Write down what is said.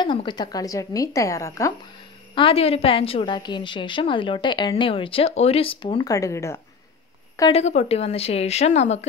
നമുക്ക് തക്കാളി ചട്നി തയ്യാറാക്കാം. ആദ്യം ഒരു പാൻ ചൂടാക്കിയതിന് ശേഷം അതിലോട്ട് എണ്ണ ഒഴിച്ച് ഒരു സ്പൂൺ കടുകിടുക. കടുക് പൊട്ടി വന്ന ശേഷം നമുക്ക്